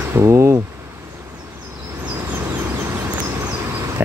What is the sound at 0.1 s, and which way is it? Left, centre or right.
Speech, right.